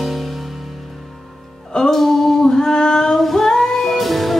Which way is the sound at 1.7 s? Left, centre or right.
Centre.